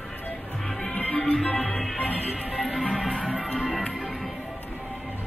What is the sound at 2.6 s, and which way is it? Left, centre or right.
Music, centre.